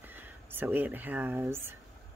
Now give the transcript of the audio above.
So it has